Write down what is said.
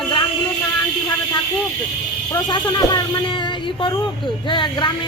গ্রামগুলো শান্তিভাবে থাকুক, প্রশাসন আমার মানে ই করুক যে গ্রামে।